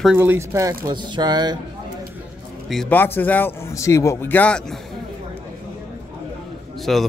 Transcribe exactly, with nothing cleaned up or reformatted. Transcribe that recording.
Pre-release pack. Let's try these boxes out, see what we got. So the